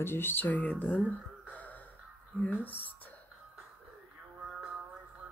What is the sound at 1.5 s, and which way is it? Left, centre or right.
Gasp, centre.